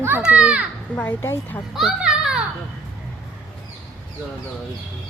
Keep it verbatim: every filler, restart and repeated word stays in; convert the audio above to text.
ঠাকুর এই বাড়িটাই থাকতো। দাঁড়া দাঁড়া।